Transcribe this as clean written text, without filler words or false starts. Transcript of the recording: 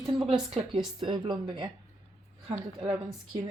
Ten w ogóle sklep jest w Londynie. 111 Skin.